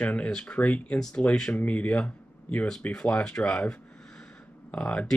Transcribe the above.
Is create installation media, USB flash drive.